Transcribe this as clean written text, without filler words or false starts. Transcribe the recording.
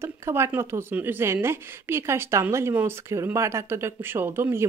Kabartma tozunun üzerine birkaç damla limon sıkıyorum. Bardakta dökmüş olduğum limon.